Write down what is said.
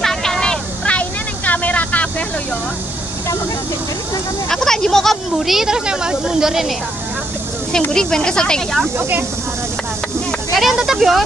Tak kene raine ning kamera kabeh lho ya. Aku tak jimok ke mburi terus nang mundur ini. Sing mburi ben keseting. Oke. Kalian tetep yo.